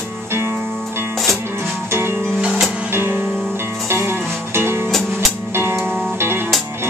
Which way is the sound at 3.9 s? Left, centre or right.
Right.